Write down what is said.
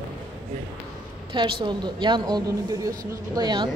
Ters oldu, yan olduğunu görüyorsunuz. Bu da yan.